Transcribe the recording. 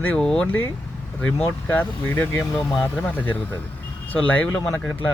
అది only remote car video గేమ్లో మాత్రమే అట్లా జరుగుతుంది. సో లైవ్లో మనకు అట్లా.